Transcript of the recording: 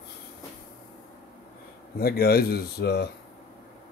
And that, guys, is